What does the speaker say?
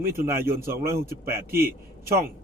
มิถุนายน 2568 ที่ช่อง